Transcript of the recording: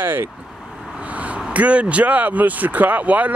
Good job, Mr. Cop. Why did